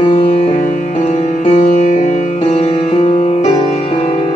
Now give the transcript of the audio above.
(no speech)